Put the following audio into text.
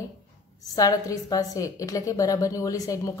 37 પાસે, એટલે કે બરાબરની ઓલી સાઈડ મોકલી.